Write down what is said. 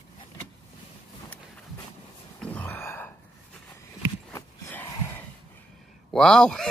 Wow.